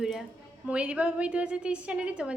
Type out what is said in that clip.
মণিদীপা বাবাই 2023 চ্যানেলে তোমাদের।